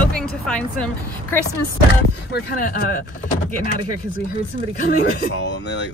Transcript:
Hoping to find some Christmas stuff. We're kind of getting out of here because we heard somebody coming. I saw them. They